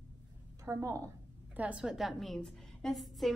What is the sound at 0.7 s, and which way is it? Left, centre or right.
Speech, right.